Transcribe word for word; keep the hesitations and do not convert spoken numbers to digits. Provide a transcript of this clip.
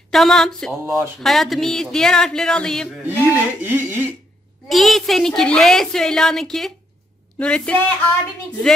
Tamam. Allah aşkına. Hayatım iyi. Diğer harfleri alayım. İyi mi? İyi iyi. İ seninki, L Süheyla'nınki. Nurettin. Z abiminki. Z.